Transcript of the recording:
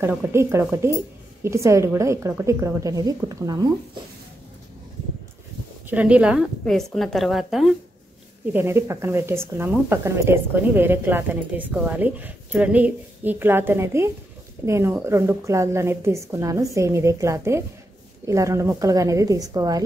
ఇక్కడ ఒకటి, ఇక్కడ ఒకటి, ఇటు సైడ్ కూడా ఇక్కడ ఒకటి, ఇక్కడ ఒకటి అనేది కుట్టుకున్నాము. చూడండి, ఇలా వేసుకున్న తర్వాత ఇది అనేది పక్కన పెట్టేసుకున్నాము. పక్కన పెట్టేసుకొని వేరే క్లాత్ అనేది తీసుకోవాలి. చూడండి, ఈ క్లాత్ అనేది నేను రెండు క్లాత్లు అనేది తీసుకున్నాను. సేమ్ ఇదే క్లాతే ఇలా రెండు ముక్కలుగా అనేది తీసుకోవాలి.